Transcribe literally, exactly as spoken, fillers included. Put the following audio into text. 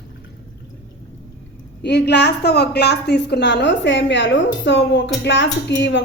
ఈ గ్లాస్తో ఒక గ్లాస్ తీసుకున్నాను సేమియాలు. సో ఒక గ్లాసుకి.